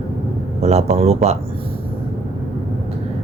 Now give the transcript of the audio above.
Wala pang lupa.